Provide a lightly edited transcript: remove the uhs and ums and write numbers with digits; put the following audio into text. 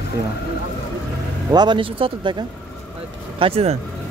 Laba necha pul sotildi aka? Qanchadan?